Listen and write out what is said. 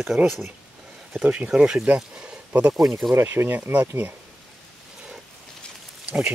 Рослый. Это очень хороший для подоконника выращивания на окне. Очень.